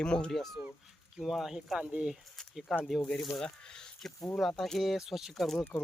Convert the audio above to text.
मोहरी असो किंवा हे कांदे वगैरे बघा, हे पूर्ण आता हे स्वच्छ करून करून.